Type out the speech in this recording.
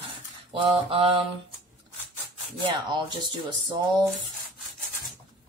Well, yeah, I'll just do a solve.